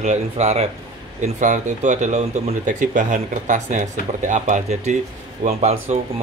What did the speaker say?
Adalah infrared. Infrared itu adalah untuk mendeteksi bahan kertasnya seperti apa. Jadi uang palsu.